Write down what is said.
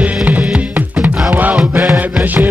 Àwa ò bẹ̀ẹ̀bẹ̀ ṣe.